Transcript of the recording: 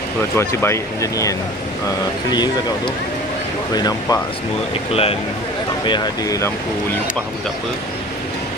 Kalau cuaca baik macam ni kan, clear cakap tu, boleh nampak semua iklan, tak payah ada lampu limpah pun tak apa.